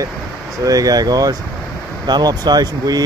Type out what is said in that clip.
So there you go, guys. Dunlop Station Weir.